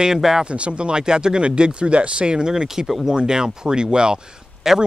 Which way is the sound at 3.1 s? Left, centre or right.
Right.